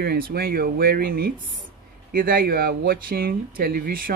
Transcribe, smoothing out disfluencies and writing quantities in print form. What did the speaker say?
When you're wearing it, either you are watching television.